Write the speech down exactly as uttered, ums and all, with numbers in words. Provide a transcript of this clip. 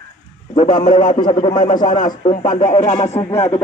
Coba melewati satu pemain Mas Anas, umpan daerah maksudnya.